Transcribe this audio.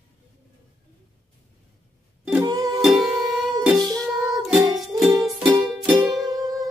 Head, shoulders, knees and toes.